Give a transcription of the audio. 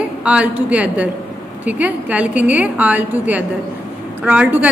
All together, ठीक है। क्या लिखेंगे? All together. और ऑल टुगेदर।